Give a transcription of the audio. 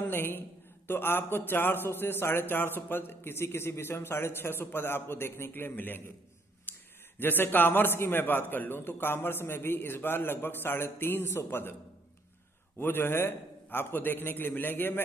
नहीं तो आपको 400 से 450 पद, किसी किसी विषय में 650 पद आपको देखने के लिए मिलेंगे। जैसे कॉमर्स की मैं बात कर लूं तो कॉमर्स में भी इस बार लगभग 350 पद वो जो है आपको देखने के लिए मिलेंगे। मैं